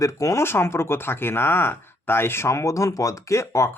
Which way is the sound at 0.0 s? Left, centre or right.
Left.